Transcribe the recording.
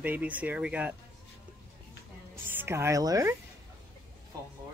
Babies here. We got Skylar.